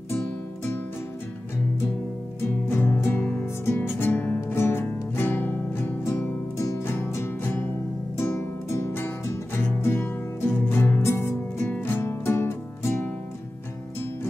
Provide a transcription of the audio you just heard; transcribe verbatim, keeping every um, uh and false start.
(no speech)